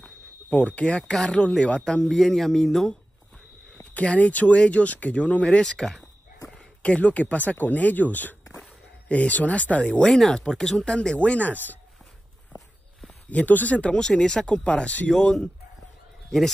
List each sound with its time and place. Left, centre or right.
0.0 s speech: left
3.7 s speech: left
6.5 s speech: left
13.3 s speech: left
16.3 s speech: centre